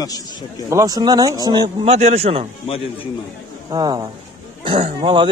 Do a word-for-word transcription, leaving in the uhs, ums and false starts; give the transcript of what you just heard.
Bular shundan, ha? Shuni modeli shuni. Modeli shundan. Ha. Молодец.